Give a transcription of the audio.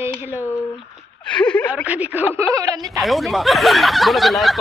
Hello. और कथी कहू, हमरा नहीं। Bo le khe like.